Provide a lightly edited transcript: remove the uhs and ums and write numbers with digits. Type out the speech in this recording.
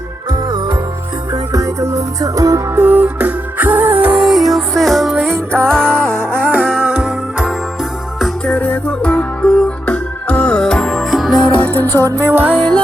ใครๆก็หลงเธออุบ How you feeling now แค่เรียกว่าอุบ น่ารักจนทนไม่ไหวแล้ว